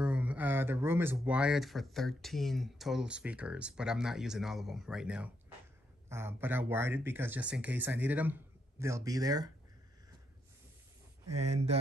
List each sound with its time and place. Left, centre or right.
0.0 s speech: centre
11.5 s mantra: right